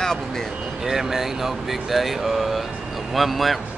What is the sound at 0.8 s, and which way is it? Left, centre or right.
Speech, centre.